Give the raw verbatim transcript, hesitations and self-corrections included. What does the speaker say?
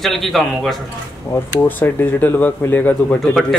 Digital की काम होगा सर। और four side digital work मिलेगा दुपट्टे पे भी। दुपट्टे।